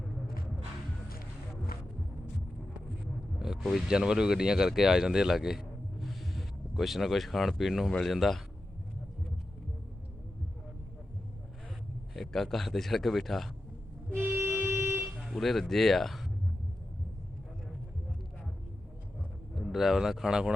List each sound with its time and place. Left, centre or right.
3.3 s a man's voice: centre
12.1 s a man's voice: centre
14.1 s vehicle: right
15.2 s speech: centre
19.5 s speech: centre